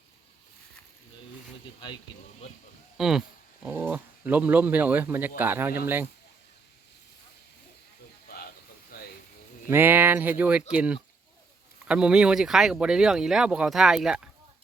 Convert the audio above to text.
เลยมันจะไทยกินเบิด โอ้ลมลมพี่น้องเอ้ยบรรยากาศเฮายามแลง แม่นเฮ็ดอยู่เฮ็ดกิน คันบ่มีหัวสิไข่ก็บ่ได้เรื่องอีกแล้วบ่เข้าท่าอีกแล้ว